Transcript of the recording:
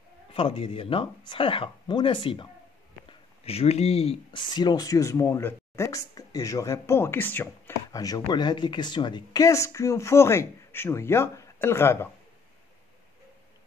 الفرضية ديالنا صحيحة مناسبة. Je lis silencieusement le texte et je réponds aux questions. غنجاوبوا على هاد les questions هادي. Qu'est-ce qu'une forêt؟ شنو هي الغابة؟